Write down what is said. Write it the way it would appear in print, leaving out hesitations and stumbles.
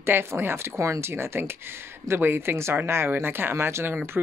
Definitely have to quarantine, I think, the way things are now. And I can't imagine they're going to prove.